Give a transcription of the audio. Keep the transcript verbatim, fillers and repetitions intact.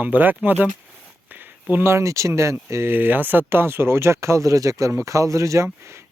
Bırakmadım. Bunların içinden e, hasattan sonra ocak kaldıracaklarımı kaldıracağım.